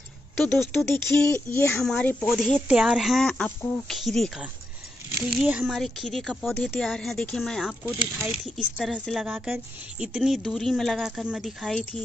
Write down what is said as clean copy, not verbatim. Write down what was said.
तो दोस्तों देखिए, ये हमारे पौधे तैयार हैं आपको खीरे का। तो ये हमारे खीरे का पौधे तैयार हैं। देखिए मैं आपको दिखाई थी इस तरह से लगाकर, इतनी दूरी में लगाकर मैं दिखाई थी।